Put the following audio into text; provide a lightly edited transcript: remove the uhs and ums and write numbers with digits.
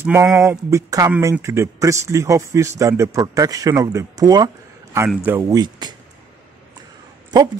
More becoming to the priestly office than the protection of the poor and the weak. Pope